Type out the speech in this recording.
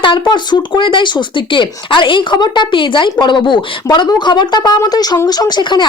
তারপর শুট করে দেয় স্বস্তিককে। আর এই খবরটা পেয়ে যায় বড়বাবু। বড়বাবু খবরটা পাওয়া মাত্রই সঙ্গে সঙ্গে সেখানে।